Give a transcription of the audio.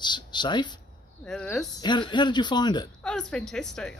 Safe? It is. How did you find it? Oh, it's fantastic.